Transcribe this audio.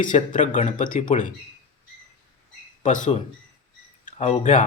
क्षेत्र गणपतीपुळे पासून अवघ्या.